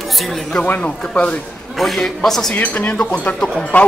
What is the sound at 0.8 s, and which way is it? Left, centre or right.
Speech, left.